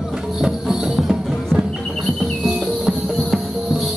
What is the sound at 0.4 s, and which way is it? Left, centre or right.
Music, centre.